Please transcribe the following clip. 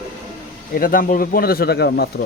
এটার দাম পড়বে 1500 টাকা মাত্র।